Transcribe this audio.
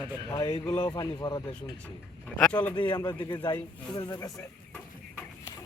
হ্যাঁ, এইগুলোও পানি পড়া দিয়ে শুনছি। চলো দেখি আমরা দিকে যাই কবিরাজের কাছে।